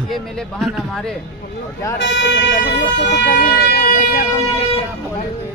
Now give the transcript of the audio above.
ये मिले बहन हमारे जा रहे थे। हम लोग को तो कल ही मिले, भैया को मिले थे।